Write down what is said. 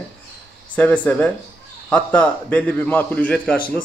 Seve seve. Hatta belli bir makul ücret karşılığı.